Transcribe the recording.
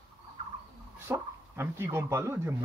চ' আমি কি গম পালো যে?